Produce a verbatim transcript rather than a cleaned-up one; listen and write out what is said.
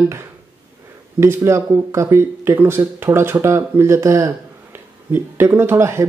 Display आपको काफ़ी techno से थोड़ा छोटा मिल जाता है। टेक्नो थोड़ा हैवी।